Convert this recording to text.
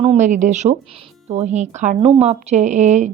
ઉમેરી દઈશું. તો અહીં ખાંડનું માપ છે એ.